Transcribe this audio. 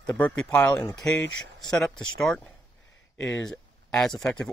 The Berkey pile in the cage setup to start is as effective.